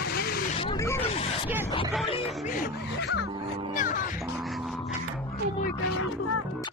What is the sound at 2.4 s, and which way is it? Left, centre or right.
Speech, left.